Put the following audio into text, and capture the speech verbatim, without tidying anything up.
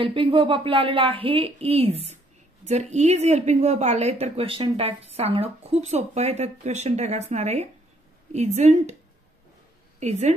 Helping verb आपला आलेला आहे इज. जर is helping verb आलंय तर क्वेश्चन टॅग सांगणं खूप सोपं आहे. तर क्वेश्चन टॅग असणार आहे इजंट. इजंट.